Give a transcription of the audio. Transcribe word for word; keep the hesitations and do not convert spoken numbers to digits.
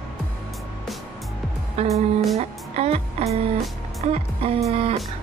Ah, ah, ah, ah, ah.